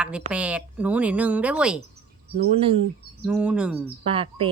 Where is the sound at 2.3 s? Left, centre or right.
Centre.